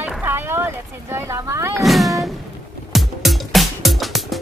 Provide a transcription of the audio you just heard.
Tayo, let's enjoy Lamma Island!